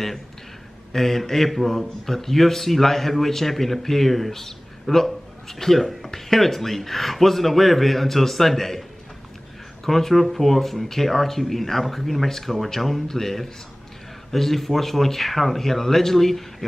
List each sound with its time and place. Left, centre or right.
0.9 s a man's voice: centre
9.8 s a man's voice: centre